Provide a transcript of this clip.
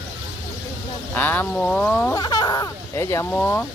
আম্মু, এই যে আম্মু।